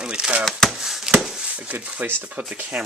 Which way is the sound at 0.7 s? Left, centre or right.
Centre.